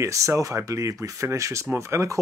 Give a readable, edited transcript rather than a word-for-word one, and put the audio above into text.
Itself, I believe we finished this month, and of course